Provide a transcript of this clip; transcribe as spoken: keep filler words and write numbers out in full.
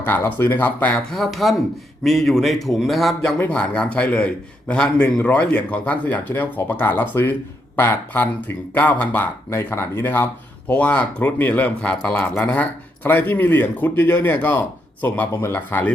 กาศรับซื้อนะครับ แต่ถ้าท่านมีอยู่ในถุงนะครับ ยังไม่ผ่านการใช้เลยนะฮะหนึ่งร้อยเหรียญของท่านสยามชาแนลขอประกาศรับซื้อ แปดพัน ถึง เก้าพัน บาทในขณะนี้นะครับ เพราะว่าครุฑเนี่ยเริ่มขาดตลาดแล้วนะฮะใครที่มีเหรียญครุฑเยอะๆเนี่ยก็ส่งมาประเมินราคา